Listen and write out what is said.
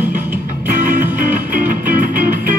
(no speech)